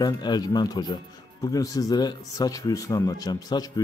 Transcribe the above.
Ben Ercüment Hoca. Bugün sizlere saç büyüsünü anlatacağım. Saç büyüsü.